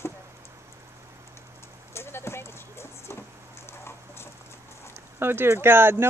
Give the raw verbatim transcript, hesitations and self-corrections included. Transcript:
There's another bag of Cheetos too. Oh dear God, no.